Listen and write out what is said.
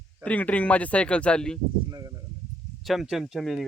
ट्रिंग ट्रिंग माझी सायकल चालली. नग नग. छम छम छम.